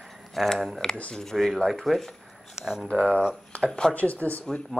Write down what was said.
And this is very lightweight, and I purchased this with